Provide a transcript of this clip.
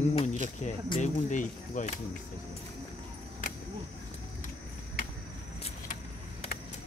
북문 이렇게 네 군데 입구가 지금 있어요. 지금.